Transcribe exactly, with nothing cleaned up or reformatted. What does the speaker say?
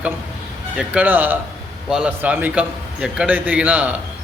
ఎక్కడ వాళ్ళ శ్రామికం ఎక్కడైతే గినా.